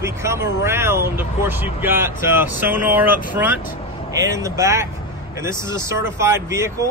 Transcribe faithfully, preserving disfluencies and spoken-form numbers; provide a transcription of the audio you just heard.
We come around, of course, you've got uh, sonar up front and in the back, and this is a certified vehicle.